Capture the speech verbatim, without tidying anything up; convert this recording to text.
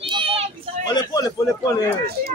Pole pole pole pole.